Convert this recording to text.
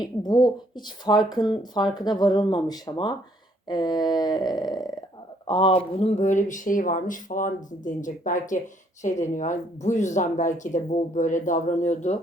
Bu hiç farkına varılmamış ama aa bunun böyle bir şeyi varmış falan denecek. Belki şey deniyor, yani bu yüzden belki de bu böyle davranıyordu.